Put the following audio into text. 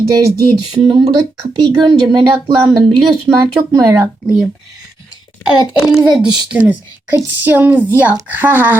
Gideriz diye düşündüm. Buradaki kapıyı görünce meraklandım. Biliyorsun ben çok meraklıyım. Evet, elimize düştünüz. Kaçış yolunuz yok. Ha ha.